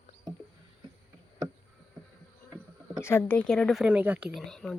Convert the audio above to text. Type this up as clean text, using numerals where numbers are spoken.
ಸದ್ಯಕ್ಕೆ ಎರಡು ಫ್ರೇಮಿಗೆ ಹಾಕಿದ್ದೇನೆ ನೋಡಿ.